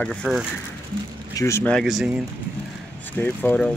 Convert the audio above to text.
Photographer, Juice Magazine, skate photos.